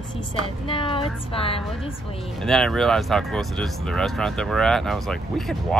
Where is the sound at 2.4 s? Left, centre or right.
Centre.